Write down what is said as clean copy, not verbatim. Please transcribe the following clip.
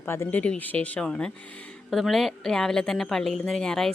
അപ്പോൾ അതിന്റെ ഒരു വിശേഷമാണ്. അപ്പോൾ നമ്മൾ രാവിലെ തന്നെ പള്ളിയിൽ നിന്നൊരു ഞായറാഴ്ച.